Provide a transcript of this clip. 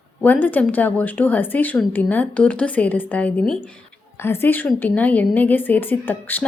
1 ಚಮಚ ಆಗುವಷ್ಟು ಹಸಿ ಶುಂಠಿನ ತುರಿದು ಸೇರಿಸ್ತಾ ಇದ್ದೀನಿ. ಹಸಿ ಶುಂಠಿನ ಎಣ್ಣೆಗೆ ಸೇರಿಸಿದ ತಕ್ಷಣ.